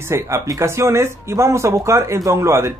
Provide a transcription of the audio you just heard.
Dice aplicaciones y vamos a buscar el downloader.